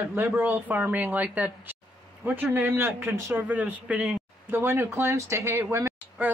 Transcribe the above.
Liberal farming like that. What's her name? That conservative spinning, the one who claims to hate women, or